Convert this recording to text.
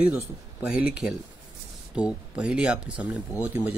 दोस्तों पहेली खेल, तो पहेली आपके सामने बहुत ही मजे।